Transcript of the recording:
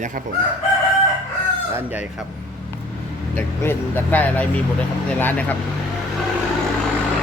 นะครับผม ร้านใหญ่ครับ อยากเล่นอยากได้อะไรมีหมดเลยครับในร้านนะครับ